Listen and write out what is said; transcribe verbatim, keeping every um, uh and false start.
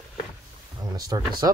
I'm gonna start this up.